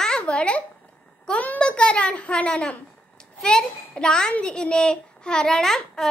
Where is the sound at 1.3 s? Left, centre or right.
Centre.